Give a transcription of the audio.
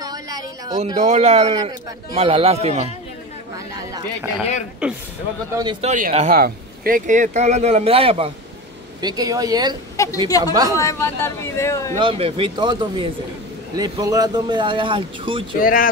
Un dólar mala lástima. Fíjate que ayer, te voy a contar una historia. Ajá. Fíjate que ayer estaba hablando de la medalla, pa. Fíjate que yo ayer fui pa' más. No voy a mandar video. No, hombre, fui tonto, fíjense. Le pongo las dos medallas al Chucho.